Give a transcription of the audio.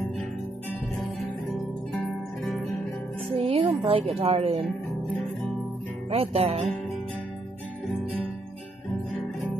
So you can play guitar, dude. Right there.